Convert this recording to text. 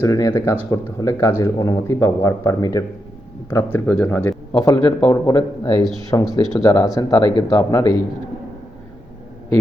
মেসিডোনিয়াতে কাজ করতে হলে কাজের অনুমতি বা ওয়ার্ক পারমিটের প্রাপ্তির প্রয়োজন হয়। যে অফার লেটার পাওয়ার পরে এই সংশ্লিষ্ট যারা আছেন তারাই কিন্তু আপনার এই